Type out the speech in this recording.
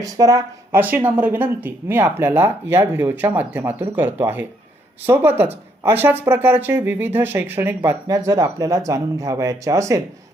करा अशी नम्र विनंती मी आपल्याला या व्हिडिओच्या माध्यमातून करतो आहे. सोबतच अशाच प्रकारचे विविध शैक्षणिक बातम्या जर आपल्याला जाणून घ्यावयाच्या असेल.